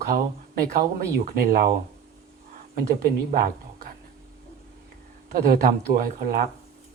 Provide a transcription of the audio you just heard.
เขาในเขาก็ไม่อยู่ในเรา มันจะเป็นวิบากต่อกัน ถ้าเธอทำตัวให้เขารัก